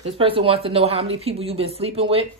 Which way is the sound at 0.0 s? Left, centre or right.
Centre.